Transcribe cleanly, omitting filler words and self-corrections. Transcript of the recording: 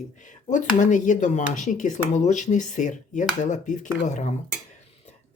От в мене є домашній кисломолочний сир. Я взяла пів кілограма.